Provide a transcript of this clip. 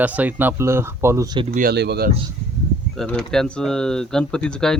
असं इथनं आपलं पॉलू सेट बी आलंय बघा आज. तर त्यांचं गणपतीचं काय.